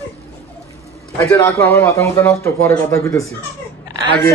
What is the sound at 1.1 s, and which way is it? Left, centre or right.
A man's voice, centre.